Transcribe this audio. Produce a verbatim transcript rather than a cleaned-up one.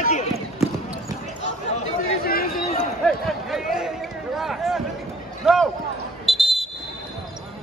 Easy, easy, easy, easy. Hey, hey, hey, hey, hey, relax. No.